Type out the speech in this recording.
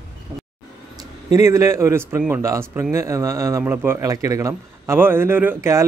ഇനി ഇതിൽ ഒരു സ്പ്രിങ് ഉണ്ട്. ആ സ്പ്രിങ് നമ്മളിപ്പോൾ ഇളക്കിയെടുക്കണം. അപ്പോൾ ഇതിന്റെ ഒരു